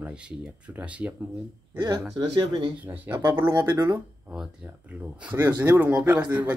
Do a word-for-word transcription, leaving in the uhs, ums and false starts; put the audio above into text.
Mulai siap, sudah siap mungkin. Iya, sudah siap ini. Sudah siap. Apa perlu ngopi dulu? Oh, tidak perlu. Serius, ini belum ngopi pasti.